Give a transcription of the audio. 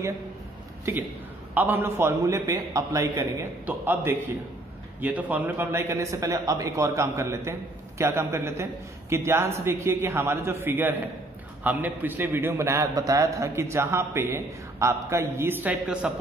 गया, ठीक है। अब हम लोग फॉर्मूले पे अप्लाई करेंगे। तो अब देखिए, ये तो फॉर्मूले पे अप्लाई करने से पहले अब एक और काम कर लेते हैं। क्या काम कर लेते हैं कि ध्यान से देखिए कि हमारा जो फिगर है, हमने पिछले वीडियो में बताया था कि जहां पे आपका इस टाइप का सपोर्ट।